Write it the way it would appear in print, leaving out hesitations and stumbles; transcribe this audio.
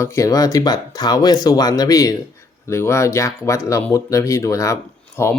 เขาเขียนว่าที่บัตรท้าวเวสสุวรรณนะพี่ หรือว่ายักษ์วัดละมุดนะพี่ดูนะครับพร้อม